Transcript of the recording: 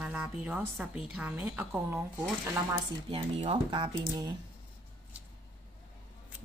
လာပြီးတော့ဆက်ပေးထားမယ်။အကုန်လုံးကိုတလက်မစီပြန်ပြီးတော့ကားပေးမယ်။